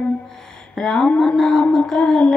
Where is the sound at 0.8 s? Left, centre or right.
Centre.